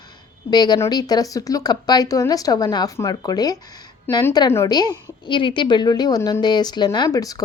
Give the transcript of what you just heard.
ಬೇಗ ನೋಡಿ, ಈ ಥರ ಸುತ್ತಲೂ ಕಪ್ಪಾಯಿತು ಅಂದರೆ ಸ್ಟವನ್ನು ಆಫ್ ಮಾಡ್ಕೊಳ್ಳಿ. ನಂತರ ನೋಡಿ, ಈ ರೀತಿ ಬೆಳ್ಳುಳ್ಳಿ ಒಂದೊಂದೇ ಎಸ್ಲನ್ನು ಬಿಡಿಸ್ಕೊ.